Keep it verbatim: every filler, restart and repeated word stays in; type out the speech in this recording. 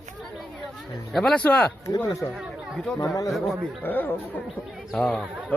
এফালে চোৱা। অঁ।